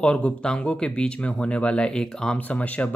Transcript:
और गुप्तांगों के बीच में होने वाला एक आम समस्या।